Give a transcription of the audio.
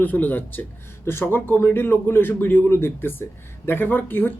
চলে যাচ্ছে। তো সকল কমিউনিটির লোকগুলো এসব ভিডিওগুলো দেখতেছে। দেখার পর কি হচ্ছে?